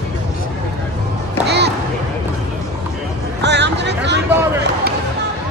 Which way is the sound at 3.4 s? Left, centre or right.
Right.